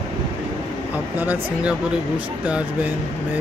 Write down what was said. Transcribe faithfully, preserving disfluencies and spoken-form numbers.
আপনারা সিঙ্গাপুরে ঘুরতে আসবেন।